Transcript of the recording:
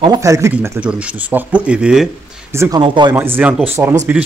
Amma fərqli qiymətlə görmüşdünüz. Bax bu evi bizim kanal daima izləyən dostlarımız bilir.